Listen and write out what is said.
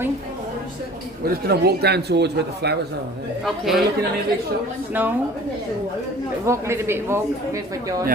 We're just going to walk down towards where the flowers are. Okay. Are you looking at any of these shops? No. Walk a little bit, walk. Wait for John.